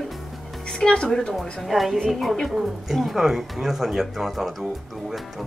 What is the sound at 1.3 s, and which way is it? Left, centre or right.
A woman's voice, centre.